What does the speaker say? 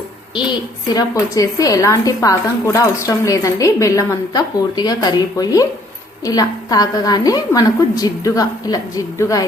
ఈ సిరప్ వచ్చేసి ఎలాంటి పాకం కూడా అవసరం లేదండి. బెల్లం అంతా పూర్తిగా కరిగిపోయి ఇలా తాకగానే మనకు జిడ్డుగా ఇలా జిడ్డుగా.